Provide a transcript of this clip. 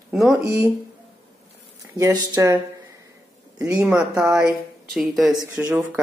No i jeszcze Lima Thai, czyli to jest krzyżówka.